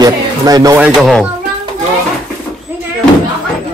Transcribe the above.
Hôm nay no alcohol.